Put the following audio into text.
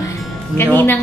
Kaninang.